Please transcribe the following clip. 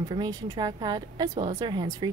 Information trackpad, as well as our hands-free.